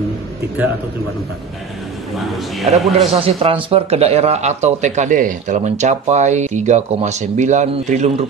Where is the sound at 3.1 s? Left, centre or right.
Right.